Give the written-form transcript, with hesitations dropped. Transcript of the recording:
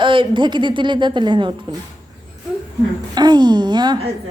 ওই ঢেকে দিয়ে তুলে দাও, তাহলে এখানে উঠবে। আইয়া।